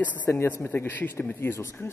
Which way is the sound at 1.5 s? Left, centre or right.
Left.